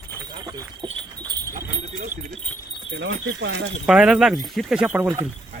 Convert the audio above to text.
त्याला वाटते पळायला. पळायलाच लागली. शीट कशी आपण वर केली.